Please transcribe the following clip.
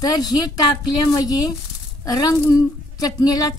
तर हे टाकले म्हणजे रंग चटणीला.